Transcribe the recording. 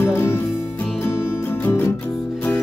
Confused.